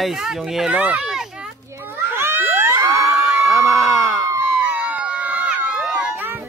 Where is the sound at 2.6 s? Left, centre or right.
Right.